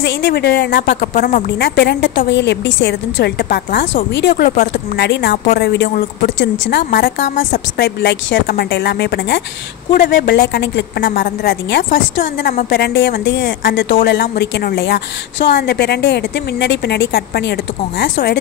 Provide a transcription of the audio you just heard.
இந்த வீடியோவில் என்ன பார்க்க போகிறோம் அப்படின்னா பிரண்டை துவையல் எப்படி செய்கிறதுன்னு சொல்லிட்டு பார்க்கலாம். ஸோ வீடியோக்குள்ளே போகிறதுக்கு முன்னாடி நான் போடுற வீடியோ உங்களுக்கு பிடிச்சிருந்துச்சுன்னா மறக்காமல் subscribe, like, share, comment எல்லாமே பண்ணுங்கள். கூடவே பெல் ஐக்கானே கிளிக் பண்ண மறந்துடாதீங்க. ஃபஸ்ட்டு வந்து நம்ம பிரண்டையை வந்து அந்த தோலெல்லாம் முறிக்கணும் இல்லையா? ஸோ அந்த பிரண்டையை எடுத்து முன்னாடி பின்னாடி கட் பண்ணி எடுத்துக்கோங்க. ஸோ